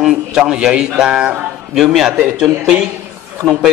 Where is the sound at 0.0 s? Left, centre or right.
Centre.